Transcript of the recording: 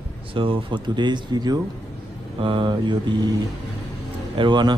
So for today's video, you'll be Arowana